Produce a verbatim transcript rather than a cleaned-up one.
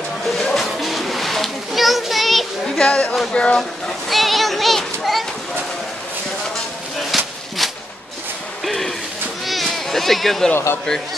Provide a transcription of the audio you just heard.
You got it, little girl. Such a good little helper.